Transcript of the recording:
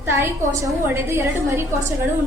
ತಾಯಿ ಕೋಶವು ಒಡೆದು ಎರಡು ಮರಿ ಕೋಶಗಳು.